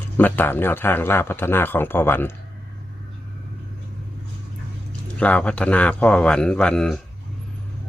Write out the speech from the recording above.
มาตามแนวทางลาวพัฒนาของพ่อหวัน ลาวพัฒนาพ่อหวันวัน